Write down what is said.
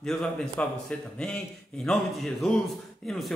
Deus vai abençoar você também, em nome de Jesus, e no seu